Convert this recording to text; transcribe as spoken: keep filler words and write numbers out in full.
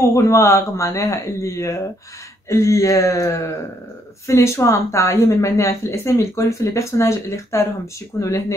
Noir معناها اللي اللي في les choix نتاع يامن مناعي، في الاسامي الكل، في les personnages اللي اختارهم باش يكونوا لهنا.